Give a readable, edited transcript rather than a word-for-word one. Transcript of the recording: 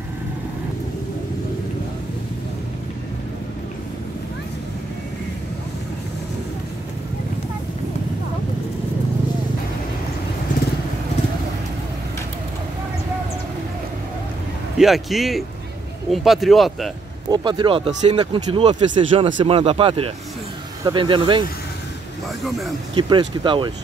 E aqui, um patriota. Ô patriota, você ainda continua festejando a Semana da Pátria? Sim. Tá vendendo bem? Mais ou menos. Que preço que tá hoje?